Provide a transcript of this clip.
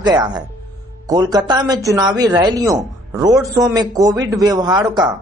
गया है। कोलकाता में चुनावी रैलियों, रोड शो में कोविड व्यवहार का।